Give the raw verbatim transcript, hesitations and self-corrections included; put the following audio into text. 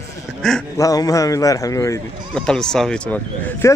اللهم امين، الله يرحم الوالدين. القلب الصافي تبارك. فيها.